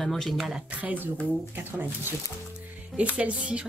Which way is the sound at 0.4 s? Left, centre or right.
Centre.